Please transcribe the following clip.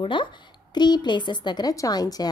కూడా 3 ప్లేసెస్ దగ్గర జాయిన్ చేయాలి.